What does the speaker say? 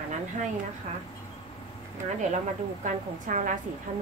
นั้นให้นะคะ นะเดี๋ยวเรามาดูกันของชาวราศีธนู